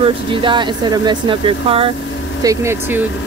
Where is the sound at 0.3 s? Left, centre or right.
Centre.